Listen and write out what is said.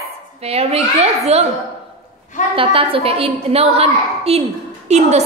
Very good, Dương. That's okay. In no Hân. In the.